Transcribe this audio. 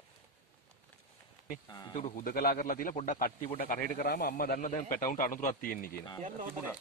එතකොට හුදකලා කරලා තියලා පොඩ්ඩක් කට්ටිය පොඩ්ඩක් අරහෙට කරාම අම්මා දන්නවා දැන් පැටවුන්ට අනතුරක් තියෙන්නේ කියලා. තිබුණා.